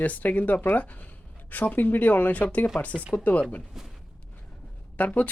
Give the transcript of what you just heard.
ড্রেসটা কিন্তু আপনারা shopping video online shop থেকে পারচেস করতে পারবেন। তারপর।